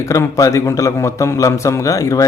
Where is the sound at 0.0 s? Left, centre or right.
Left.